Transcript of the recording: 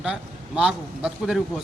మాకు బతుకు తెరువు కోసం.